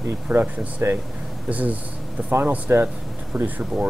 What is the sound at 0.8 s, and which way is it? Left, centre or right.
Speech, right.